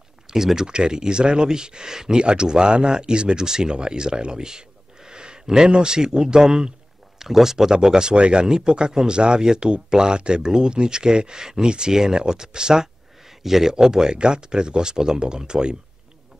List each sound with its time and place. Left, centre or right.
0.3 s speech: centre
0.7 s speech: right
7.2 s speech: centre
13.4 s speech: centre; by 15.7 s right